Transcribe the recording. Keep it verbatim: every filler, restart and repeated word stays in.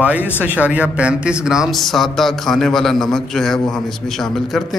बाईस अशारिया पैंतीस ग्राम सादा खाने वाला नमक जो है वो हम इसमें शामिल करते हैं।